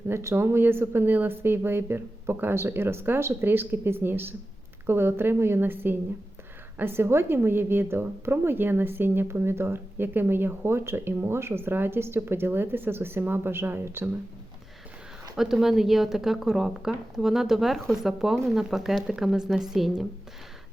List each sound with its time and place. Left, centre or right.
0.1 s a woman's voice: right
15.4 s a woman's voice: centre